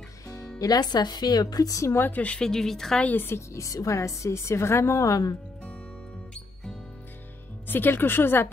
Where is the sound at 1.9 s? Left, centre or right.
Left.